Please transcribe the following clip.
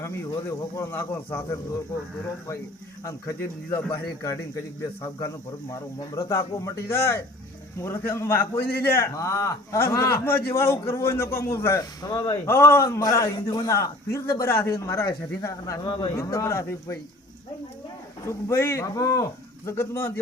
હમી હોદે હોકોળ નાખો સાથે દોરકો દોરો ભાઈ અને ખજીર નીલા બહાર કાઢીને ખજીર બે સાબખાનો ભરત મારો મમરત આખો મટી જાય. મોરત એનું માકો નહીં લે. આ જગતમાં જીવાળું કરવું હોય નકામું છે. હા, મારા હિન્દુઓના તીર્થ બરા છે, મારા સધીના તીર્થ બરા છે ભાઈ. સુખભાઈ, જગતમાં.